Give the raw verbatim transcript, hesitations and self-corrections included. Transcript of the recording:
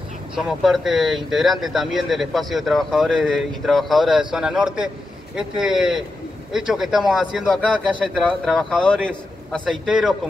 Somos parte integrante también del espacio de trabajadores de, y trabajadoras de Zona Norte. Este hecho que estamos haciendo acá, que haya tra- trabajadores aceiteros con